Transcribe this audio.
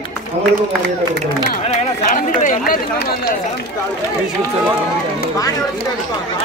அவங்களுக்கும் மரியாதை கொடுத்துருங்க.